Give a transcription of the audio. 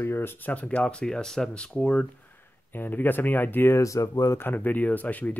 Your Samsung Galaxy S7 Squard. And if you guys have any ideas of what other kind of videos I should be